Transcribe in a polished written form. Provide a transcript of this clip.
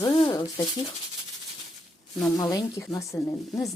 З ось таких маленьких насінин. Не